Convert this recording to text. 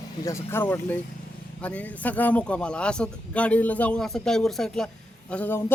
म्हणजे असं खरवडलंय आणि सगळा मुक्काम आला. असं गाडीला जाऊन असं ड्रायव्हर साईडला असं जाऊन.